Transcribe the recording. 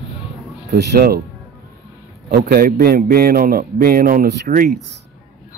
For sure. Okay, being on the streets.